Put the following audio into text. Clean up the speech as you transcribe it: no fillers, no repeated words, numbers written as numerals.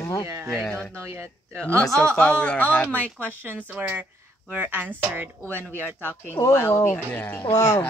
Yeah, I don't know yet. But so far we are happy. All my questions were answered when we are talking while we are eating. Wow.